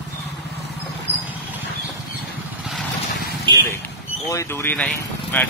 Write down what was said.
ये देख, कोई दूरी नहीं।